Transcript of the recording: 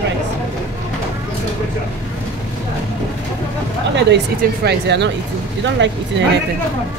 Fries. Olaedo is eating fries. They are not eating. You don't like eating anything.